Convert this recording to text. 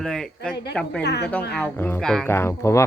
เลยก็จำเป็นก็ต้องเอา อ๋อ กุ้งกลาง กุ้งกลางผมว่า